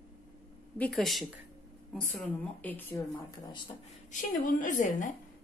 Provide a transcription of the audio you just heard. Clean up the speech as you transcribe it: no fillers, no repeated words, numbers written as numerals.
Bir kaşık mısır unumu ekliyorum arkadaşlar. Şimdi bunun üzerine